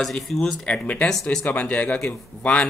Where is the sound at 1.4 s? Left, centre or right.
Left.